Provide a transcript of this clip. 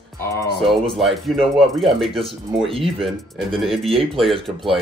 Oh. So it was like, you know what? We got to make this more even, and then the NBA players could play.